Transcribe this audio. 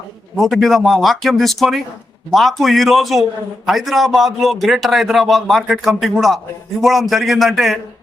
నోటి మీద మా వాక్యం తీసుకొని మాకు ఈరోజు హైదరాబాద్లో greater Hyderabad market committee కూడా ఇవ్వడం జరిగిందంటే.